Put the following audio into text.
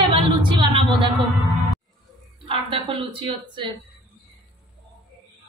এবার লুচি বানাবো দেখো। আর দেখো লুচি হচ্ছে।